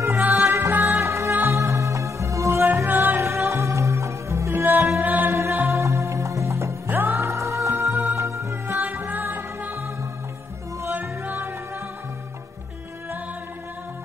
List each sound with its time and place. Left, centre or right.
0.0 s music: right
1.0 s music: right
2.6 s music: right
5.7 s music: right
6.9 s music: right
7.2 s music: right
8.7 s music: right
10.9 s music: right